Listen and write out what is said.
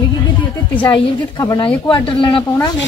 मिगी बी ते जाइयै बी दिक्खा बनाइयै क्वार्टर लैना पौना।